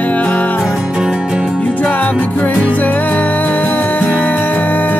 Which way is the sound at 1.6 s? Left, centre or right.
Left.